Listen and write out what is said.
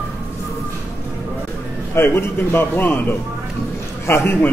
Hey, what do you think about Bron, though? How he went